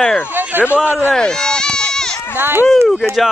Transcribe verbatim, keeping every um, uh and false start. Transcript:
There. Dribble out of there. Nice. Woo, good job.